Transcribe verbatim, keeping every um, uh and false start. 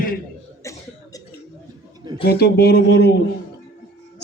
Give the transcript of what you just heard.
কত বড় বড়।